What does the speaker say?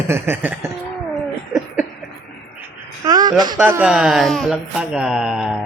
Palakpakan, palakpakan.